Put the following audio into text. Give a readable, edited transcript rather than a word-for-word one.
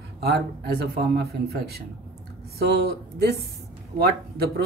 or as a form of infection. So this what the